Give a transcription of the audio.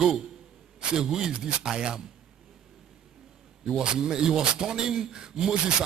Go. Say, who is this I am? He was turning Moses.